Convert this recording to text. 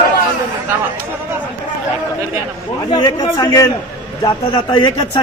आणि एकच सांगेल, जाता जाता एकच.